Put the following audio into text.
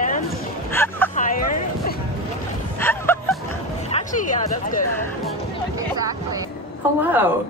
And higher. Actually, yeah, that's good. Exactly. Hello.